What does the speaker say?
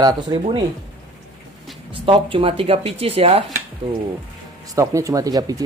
100.000 nih. Stok cuma 3 pieces ya. Tuh, stoknya cuma 3 pieces.